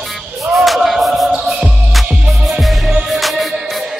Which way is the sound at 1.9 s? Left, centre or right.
Centre.